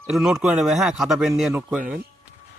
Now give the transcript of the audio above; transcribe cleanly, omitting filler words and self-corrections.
একটু নোট করে নেবেন, হ্যাঁ, খাতা পেন নিয়ে নোট করে নেবেন।